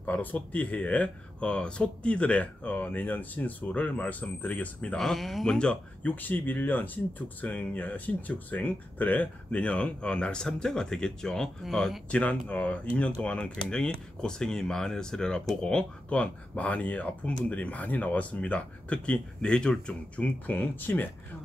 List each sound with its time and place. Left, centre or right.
0.0 s speech: left
4.9 s speech: centre
5.6 s speech: left
6.1 s speech: left; by 11.5 s centre
12.1 s speech: left
20.2 s speech: left